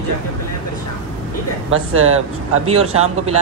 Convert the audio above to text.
जाके पिलाएं फिर शाम, ठीक है? बस अभी और शाम को पिला।